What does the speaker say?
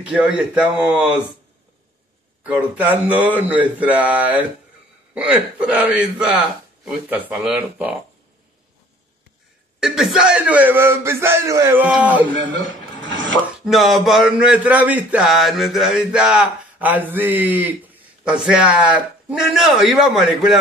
Que hoy estamos cortando nuestra amistad. ¿Cómo estás, Alberto? Empezá de nuevo, empezá de nuevo. No, por nuestra amistad, así. O sea, no, íbamos a la escuela.